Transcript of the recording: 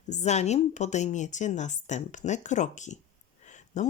zanim podejmiecie następne kroki. No.